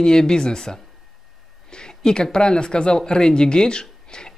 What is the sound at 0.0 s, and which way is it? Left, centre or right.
Speech, centre.